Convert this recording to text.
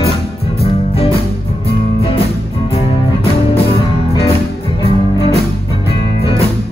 (no speech)